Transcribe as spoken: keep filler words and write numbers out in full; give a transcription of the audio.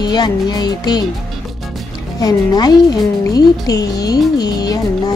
N eighteen. N I N E T E E N.